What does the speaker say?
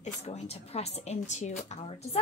is going to press into our design.